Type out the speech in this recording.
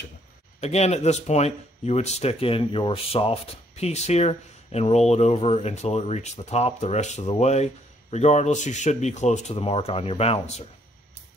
Again, at this point, you would stick in your soft piece here and roll it over until it reached the top the rest of the way. Regardless, you should be close to the mark on your balancer.